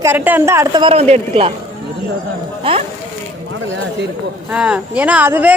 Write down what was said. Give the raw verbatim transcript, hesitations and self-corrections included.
கரெக்டாக இருந்தால் அடுத்த வாரம் வந்து எடுத்துக்கலாம். ஆ? மாடல் சரி போ. ஆ, ஏன்னா அதுவே.